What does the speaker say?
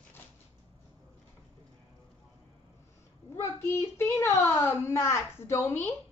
Rookie Phenom, Max Domi.